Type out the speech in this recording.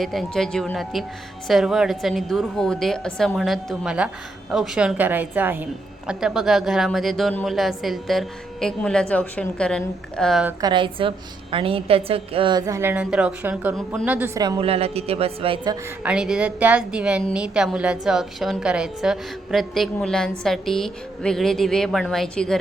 त्यांच्या जीवनातील सर्व अडचणी दूर होऊ दे असं म्हणत तुम्हाला औक्षण करायचं आहे. आता बघा, घरामध्ये दोन मुलं असेल तर एक मुलाचं औक्षण करायचं आणि त्याचं झाल्यानंतर औक्षण करून पुन्हा दुसऱ्या मुलाला तिथे बसवायचं आणि तिथे त्याच दिव्यांनी त्या मुलाचं औक्षण करायचं. प्रत्येक मुलांसाठी वेगळे दिवे बनवायची गरज.